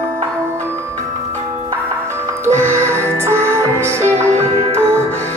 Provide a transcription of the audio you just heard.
나 자신도.